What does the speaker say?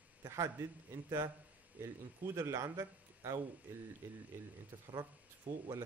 تحدد انت ال encoder اللي عندك أو ال انت اتحركت فوق ولا.